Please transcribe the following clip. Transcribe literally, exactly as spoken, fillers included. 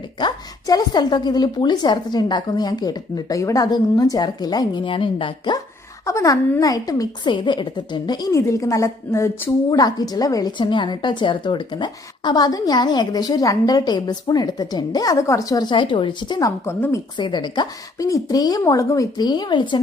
എടുക്കുക. ചില സ്ഥലത്തൊക്കെ ഇതിൽ പുളി ചേർത്തിട്ട് ഉണ്ടാക്കുമെന്ന് ഞാൻ കേട്ടിട്ടുണ്ട് കേട്ടോ. ഇവിടെ അതൊന്നും ചേർക്കില്ല, ഇങ്ങനെയാണ് ഉണ്ടാക്കുക. അപ്പോൾ നന്നായിട്ട് മിക്സ് ചെയ്ത് എടുത്തിട്ടുണ്ട്. ഇനി ഇതിലേക്ക് നല്ല ചൂടാക്കിയിട്ടുള്ള വെളിച്ചെണ്ണയാണ് കേട്ടോ ചേർത്ത് കൊടുക്കുന്നത്. അപ്പോൾ അതും ഞാൻ ഏകദേശം രണ്ടര ടേബിൾ സ്പൂൺ എടുത്തിട്ടുണ്ട്. അത് കുറച്ച് കുറച്ചായിട്ട് ഒഴിച്ചിട്ട് നമുക്കൊന്ന് മിക്സ് ചെയ്തെടുക്കാം. പിന്നെ ഇത്രയും മുളകും ഇത്രയും വെളിച്ചെണ്ണ.